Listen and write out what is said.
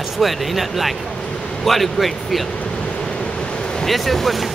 I swear there ain't nothing like it. What a great feeling. This is what you